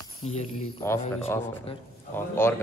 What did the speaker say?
ये leak of कर, of कर, ऑफ और।